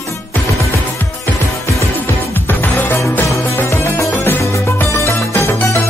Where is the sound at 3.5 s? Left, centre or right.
Left.